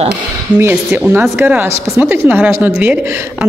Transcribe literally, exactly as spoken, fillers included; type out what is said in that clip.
Месте у нас гараж. Посмотрите на гаражную дверь.